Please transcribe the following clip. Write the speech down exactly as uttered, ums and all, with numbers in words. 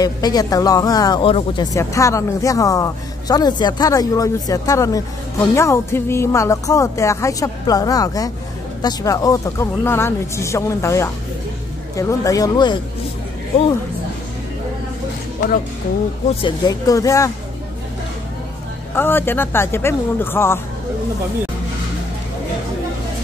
Bây giờ tự lo ha, ô rồi cũng chỉ xẻ tha ra nửa thế họ, số nửa xẻ tha raอยู่เราอยู่เสียท่าเราหนึ่งผมยาวทีวีมาแล้วเข้าแต่ให้ชับเปล่านะโอเคแต่สิว่าโอ้แต่ก็หมุนนอนนะหนึ่งจีชงlên tới à, chỉ luôn tới giờ luôn, ô, ô rồi cũng cũng sẽ dễ cơ thế à, ờ cho nó tại chỉ bé muốn được họ.